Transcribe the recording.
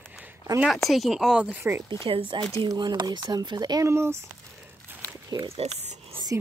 I'm not taking all the fruit because I do want to leave some for the animals. Here's this.